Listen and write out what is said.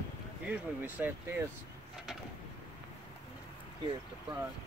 Usually we set this here at the front.